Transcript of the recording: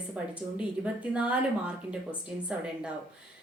പഠിച്ചുകൊണ്ട് 24 മാർക്കിന്റെ ക്വസ്റ്റ്യൻസ് അവിടെ ഉണ്ടാവും.